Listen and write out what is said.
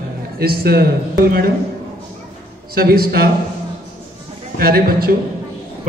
इस मैडम, सभी स्टाफ, प्यारे बच्चों।